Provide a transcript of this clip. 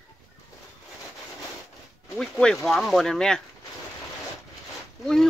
อุ้ย กล้วยหอมบ่เนี่ยแม่ อุ้ย